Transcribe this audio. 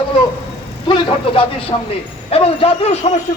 তুলে ধরতো জাতির সামনে এবং জাতীয় সমস্যা।